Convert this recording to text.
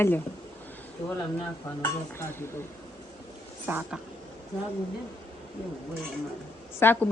લ્યો. તો ઓલામાં નાખવાનો રસ કાઢી દઉં. સાકા. જાગું ને એવું હોય અમારે. સાકુ.